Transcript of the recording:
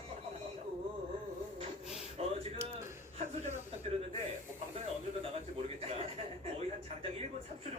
지금 한 소절만 부탁드렸는데 뭐 방송에 어느 정도 나갈지 모르겠지만 거의 한 장장 1분 30초.